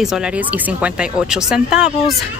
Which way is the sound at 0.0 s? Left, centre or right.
Centre.